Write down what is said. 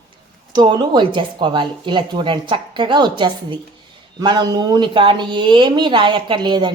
తోలు ఒలిచేసుకోవాలి. ఇలా చూడండి, చక్కగా వచ్చేస్తుంది. మనం నూనె కానీ ఏమీ రాయక్కర్లేదండి.